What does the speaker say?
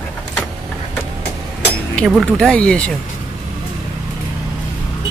Cable टूटा है ये सब।